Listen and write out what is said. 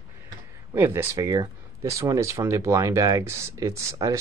We have this figure. This one is from the blind bags. I just